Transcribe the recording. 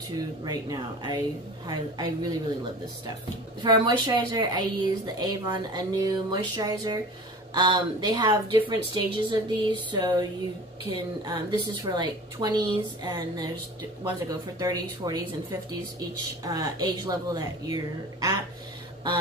To right now. I really, really love this stuff. For our moisturizer, I use the Avon Anew Moisturizer. They have different stages of these, so you can, this is for like 20s, and there's ones that go for 30s, 40s, and 50s, each age level that you're at.